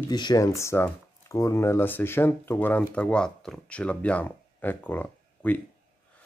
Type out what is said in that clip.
Vicenza con la 644 ce l'abbiamo, eccola qui.